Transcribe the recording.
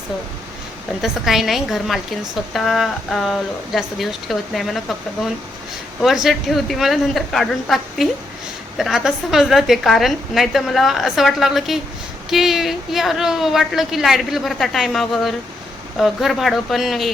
असं. पण तसं काही नाही, घर मालकीण स्वतः जास्त दिवस ठेवत नाही म्हणा, फक्त 2 वर्ष ठेवती मला, नंतर काढून टाकती. तर आता समजलं ते कारण. नाही तर मला असं वाटलं लागलं की की यार, वाटलं की लाईट बिल भरता टायमावर, घर भाडं पण.